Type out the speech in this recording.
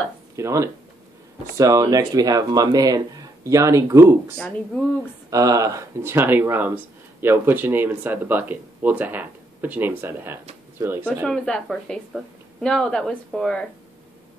Get on it. So next we have my man, Yanni Googs. Yanni Googs. Johnny Rums. Yo, put your name inside the bucket. Well, it's a hat. Put your name inside the hat. It's really exciting. Which one was that for? Facebook? No, that was for...